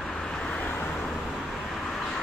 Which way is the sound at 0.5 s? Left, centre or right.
Left.